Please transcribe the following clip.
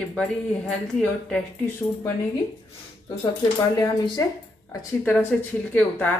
ये बड़ी ही हेल्थी और टेस्टी सूप बनेगी। तो सबसे पहले हम इसे अच्छी तरह से छिलके उतार।